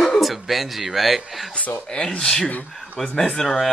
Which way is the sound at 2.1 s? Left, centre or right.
Centre.